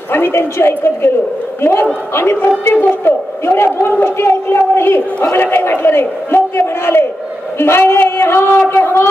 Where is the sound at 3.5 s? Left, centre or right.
Left.